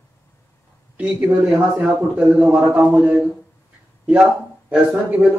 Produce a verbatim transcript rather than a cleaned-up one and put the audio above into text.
T की value यहाँ से यहाँ पुट कर दे तो हमारा काम हो जाएगा, या एस वन की वैल्यू।